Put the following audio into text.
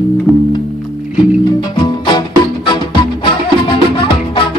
(no speech)